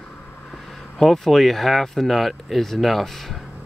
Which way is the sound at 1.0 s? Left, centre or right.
Centre.